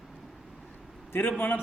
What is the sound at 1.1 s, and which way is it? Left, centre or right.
Speech, left.